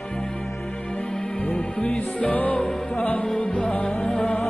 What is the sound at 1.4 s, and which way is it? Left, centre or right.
Music, left.